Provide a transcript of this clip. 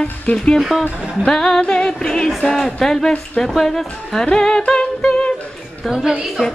Que el tiempo va deprisa, tal vez te puedas arrepentir. Todo se